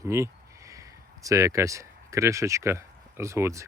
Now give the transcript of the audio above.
Ні. Це якась кришечка з гудзиком.